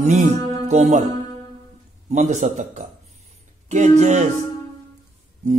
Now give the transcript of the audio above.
नी कोमल मंद सप्तक का, कि जय।